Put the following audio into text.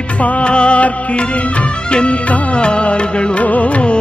பார்க்கிறேன் என் கால்கள்.